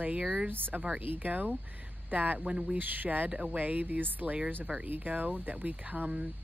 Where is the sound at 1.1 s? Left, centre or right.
Right.